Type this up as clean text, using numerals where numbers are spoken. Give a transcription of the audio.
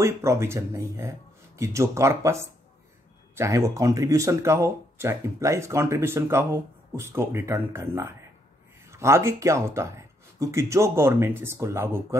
कोई प्रोविजन नहीं है कि जो कॉर्पस, चाहे वो कंट्रीब्यूशन का हो चाहे एम्प्लॉइज कंट्रीब्यूशन का हो, उसको रिटर्न करना है। आगे क्या होता है, क्योंकि जो गवर्नमेंट इसको लागू कर